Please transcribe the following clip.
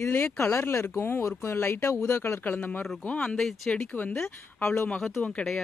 இதுலேயே கலரில் இருக்கும், ஒரு லைட்டாக ஊதா கலர் கலந்த மாதிரி இருக்கும். அந்த செடிக்கு வந்து அவ்வளோ மகத்துவம் கிடையாது.